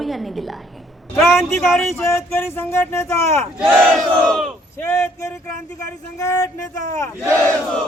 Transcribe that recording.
यांनी दिला आहे. क्रांतिकारी शेतकरी संघटनेचा, शेतकरी क्रांतिकारी संघटनेचा.